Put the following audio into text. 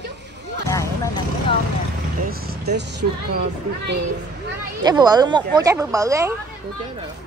Rồi, bên này cũng ngon nè. Tesuka Pepper. Trái bự bự, mua trái bự bự ấy. Mua trái nào?